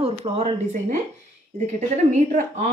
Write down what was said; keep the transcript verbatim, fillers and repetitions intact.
ஒரு floral design. இது கிட்டத்தட்ட மீட்ரு.